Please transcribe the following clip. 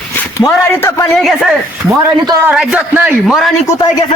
মহারানী তো পালিয়ে গেছে, মহারানী তো রাজ্যত নাই, মহারানী কোথায় গেছে?